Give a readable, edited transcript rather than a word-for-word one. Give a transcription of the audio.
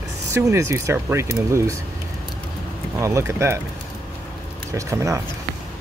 As soon as you start breaking it loose, oh, look at that. It starts coming off.